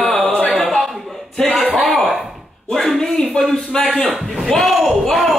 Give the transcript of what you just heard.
Trey, get off me, bro. Take it off. What you mean before you smack him? Whoa, whoa.